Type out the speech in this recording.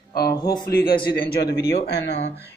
Hopefully you guys did enjoy the video, and